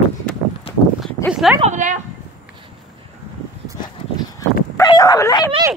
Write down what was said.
There's a snake over there. Bro, you gonna believe me?